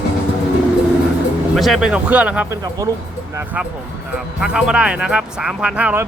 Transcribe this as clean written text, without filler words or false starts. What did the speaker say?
ไม่ใช่เป็นกับเครื่องนะครับ เป็นกับ volume นะครับผมนะครับทักเข้ามาได้นะครับ 3,500